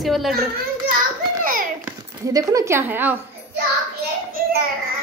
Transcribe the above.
ये वाला ये देखो ना क्या है, आओ।